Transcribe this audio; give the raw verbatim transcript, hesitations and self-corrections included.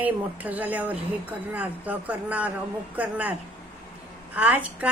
मोठं झाल्यावर हे करणार, तो करणार, अमुक करणार. आज काय?